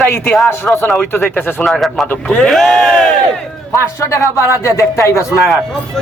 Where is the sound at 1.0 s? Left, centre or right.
Left.